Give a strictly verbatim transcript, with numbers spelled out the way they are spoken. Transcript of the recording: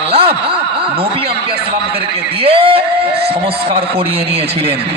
আল্লাহ নবী আম্বিয়া সালামদেরকে দিয়ে সংস্কার করিয়ে নিয়েছিলেন।